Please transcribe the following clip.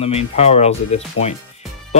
The main power rails at this point.